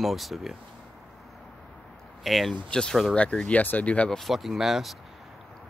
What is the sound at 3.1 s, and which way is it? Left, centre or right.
Speech, left.